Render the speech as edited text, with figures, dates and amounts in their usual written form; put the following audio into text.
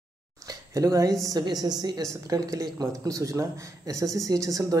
Hello guys, सभी SSC aspirant के लिए एक महत्वपूर्ण सूचना। SSC CHSL.